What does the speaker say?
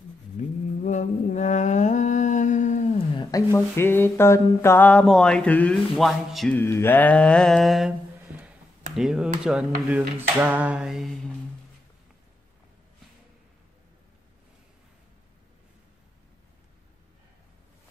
Đừng vấp ngã, anh mặc kệ tất cả mọi thứ ngoại trừ em. Nếu chọn đường dài.